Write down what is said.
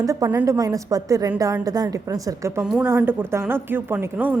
வந்து 12 மைனஸ் 10, 2 ஆண்டு தான் டிஃப்ரென்ஸ் இருக்குது. இப்போ 3 ஆண்டு கொடுத்தாங்கன்னா க்யூப் பண்ணிக்கணும்.